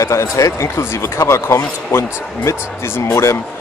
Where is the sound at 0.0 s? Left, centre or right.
Left.